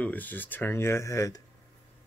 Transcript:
Is just turn your head.